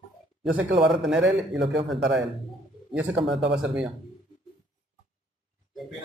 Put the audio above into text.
Yo sé que lo va a retener él y lo quiero enfrentar a él. Y ese campeonato va a ser mío.